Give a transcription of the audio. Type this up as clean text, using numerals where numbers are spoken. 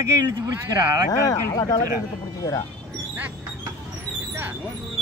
இழுத்து பிடிச்சிக்கிறா. அழகழகா இழுத்து பிடிச்சிக்கிறா.